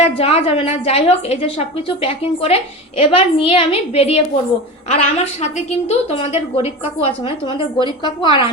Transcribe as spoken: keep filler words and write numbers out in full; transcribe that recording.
যাওয়া যাবে না। যাই হোক, এই যে সব কিছু প্যাকিং করে এবার নিয়ে আমি বেরিয়ে পড়বো। আর আমার সাথে কিন্তু তোমাদের গরিব কাকু আছে, মানে তোমাদের গরিব কাকু আর আমি।